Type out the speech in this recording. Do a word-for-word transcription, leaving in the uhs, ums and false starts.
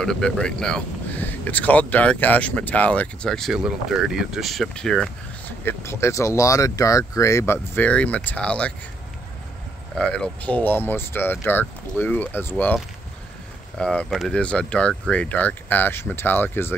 A bit right now. It's called Dark Ash Metallic. It's actually a little dirty. It just shipped here. It, it's a lot of dark gray, but very metallic. Uh, it'll pull almost uh, dark blue as well. Uh, but it is a dark gray. Dark ash metallic is the